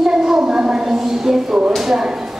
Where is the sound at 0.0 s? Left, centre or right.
Centre.